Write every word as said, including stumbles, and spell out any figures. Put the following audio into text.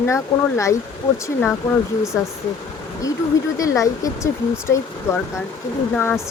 না কোনো লাইক পড়ছে, না কোনো ভিউজ আসছে। ইউটিউব ভিডিওতে লাইকের চেয়ে ভিউজটাই দরকার, কিন্তু না।